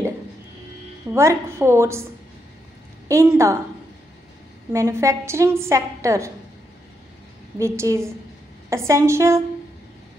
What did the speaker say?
Workforce in the manufacturing sector, which is essential.